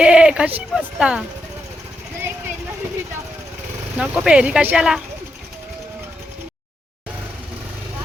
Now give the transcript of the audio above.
ए, कशी बसता? नको पेरी कशाला?